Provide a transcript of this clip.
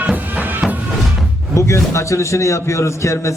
Bugün açılışını yapıyoruz kermes.